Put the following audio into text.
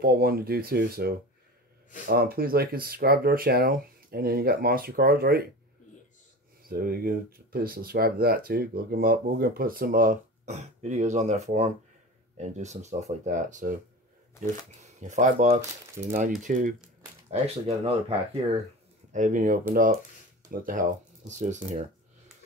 Football one to do too. So please like and subscribe to our channel. And then you got Monster Cards, right? Yes. So you can please subscribe to that too. Look them up. We're gonna put some videos on there for them and do some stuff like that. So you're $5, you're 92. I actually got another pack here. I haven't even opened up. What the hell? Let's do this in here.